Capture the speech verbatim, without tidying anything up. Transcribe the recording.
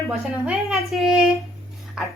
বসানো হয়ে গেছে। আর।